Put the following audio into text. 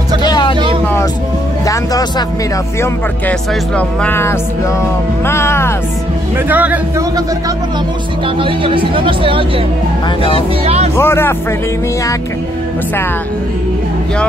¡Qué ánimos! Dándoos admiración porque sois lo más, lo más. Me tengo que acercar por la música, cariño, que si no, no se oye. Bueno, Gora Feliniak, o sea, yo.